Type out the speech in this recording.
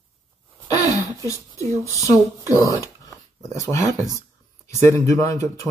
It's still so good. But that's what happens. He said in Deuteronomy chapter